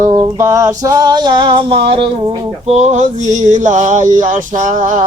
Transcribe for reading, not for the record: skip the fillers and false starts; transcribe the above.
বাসায় আমার উপজেলায় আসা।